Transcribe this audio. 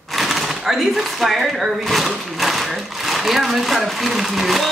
Are these expired or are we going to eat these after? Yeah, I'm going to try to feed them to you.